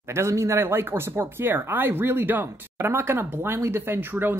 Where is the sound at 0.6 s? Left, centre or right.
Right.